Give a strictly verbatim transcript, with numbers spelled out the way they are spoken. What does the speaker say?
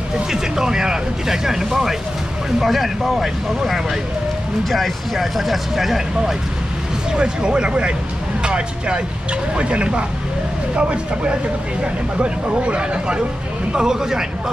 这这多尔啦，这来啥两包来，我两包啥两包来，两包过来来，两只来四只来三只四只啥两包来，四尾四五尾六尾来，两百七只来，八只两百，九尾十尾一只个平啥两百块两百块过来，两百两，两百块过啥两百。